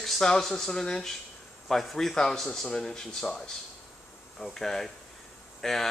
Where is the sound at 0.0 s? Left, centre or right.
Centre.